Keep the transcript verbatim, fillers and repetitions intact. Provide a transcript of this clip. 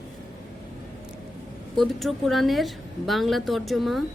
পবিত্র কোরআনের বাংলা তর্জমা।